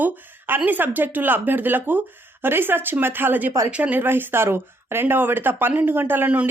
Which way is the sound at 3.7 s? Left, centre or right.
Right.